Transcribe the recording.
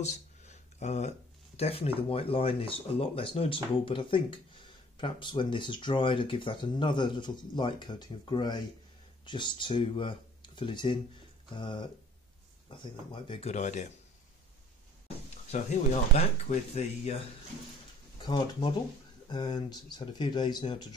Definitely the white line is a lot less noticeable, but I think perhaps when this is dried, I'll give that another little light coating of grey just to fill it in. I think that might be a good idea. So here we are back with the card model, and it's had a few days now to